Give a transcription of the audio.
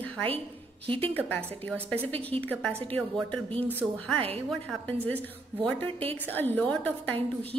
High heating capacity or specific heat capacity of water being so high, what happens is water takes a lot of time to heat.